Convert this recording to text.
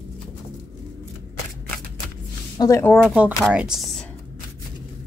The oracle cards.